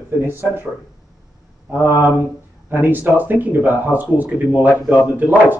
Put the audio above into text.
In his century. And he starts thinking about how schools could be more like a garden of delight.